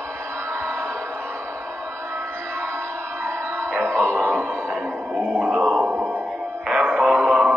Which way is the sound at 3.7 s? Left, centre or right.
Right.